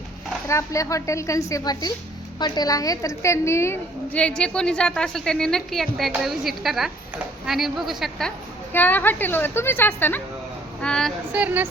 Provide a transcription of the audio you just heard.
तर आपले hotel Kanse Patil hotel आहे. तर त्यांनी जे जे कोणी जात असेल त्यांनी नक्की एकदा एकदा विजिट करा आणि बघू शकता. ह्या हॉटेलवर तुम्हीच असता ना? सर?